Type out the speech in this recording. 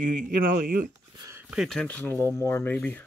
You pay attention a little more maybe.